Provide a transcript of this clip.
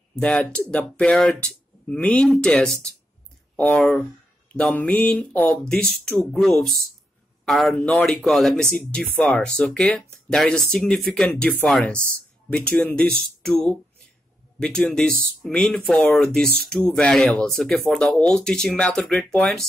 That the paired mean test or the mean of these two groups are not equal. That means it differs. Okay, there is a significant difference between these two, between this mean for these two variables. Okay, for the old teaching method grade points.